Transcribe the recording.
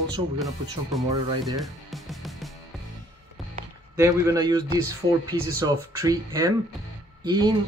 Also, we're gonna put some promoter right there. Then we're gonna use these 4 pieces of 3M in.